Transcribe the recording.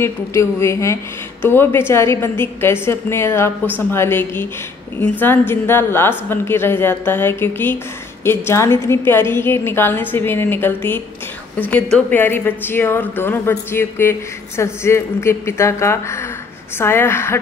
टूटे हुए हैं, तो वो बेचारी बंदी कैसे अपने आप को संभालेगी। इंसान जिंदा लाश बन के रह जाता है, क्योंकि ये जान इतनी प्यारी है कि निकालने से भी नहीं निकलती। उसके दो प्यारी बच्ची और दोनों बच्चियों के सर से उनके पिता का साया हट।